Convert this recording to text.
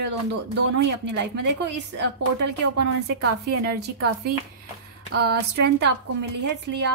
दोनों ही अपनी लाइफ में। देखो इस पोर्टल के ओपन होने से काफ़ी एनर्जी, काफ़ी स्ट्रेंथ आपको मिली है, इसलिए।